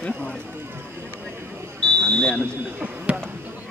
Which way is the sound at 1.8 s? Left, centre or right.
Centre.